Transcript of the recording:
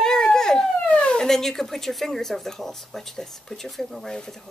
Very good. And then you can put your fingers over the holes. Watch this. Put your finger right over the hole.